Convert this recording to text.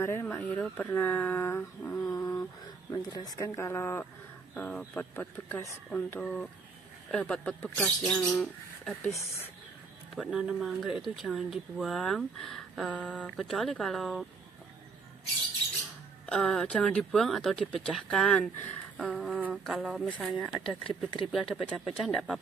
Kemarin Mak Hiro pernah menjelaskan kalau pot-pot bekas untuk pot-pot bekas yang habis buat nanam anggrek itu jangan dibuang, kecuali kalau jangan dibuang atau dipecahkan. Kalau misalnya ada keripik-keripik, ada pecah-pecah, tidak apa-apa.